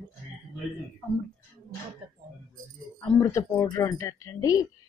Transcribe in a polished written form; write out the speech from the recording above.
Amrutha powder అంటారటండి.